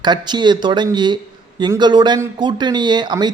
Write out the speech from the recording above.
கட்சியை தொடங்கி எங்களுடன் கூட்டணியை.